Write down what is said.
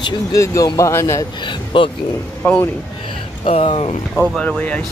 Too good going behind that fucking pony. Oh, by the way, I